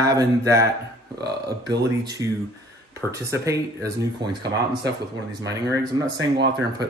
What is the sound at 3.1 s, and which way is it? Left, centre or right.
Speech, centre.